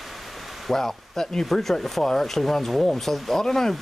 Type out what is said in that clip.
Wow, that new bridge rectifier actually runs warm, so I don't know.